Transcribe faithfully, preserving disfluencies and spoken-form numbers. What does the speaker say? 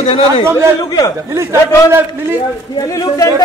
Lily, look here. Lily, start from left. Lily, Lily, look center.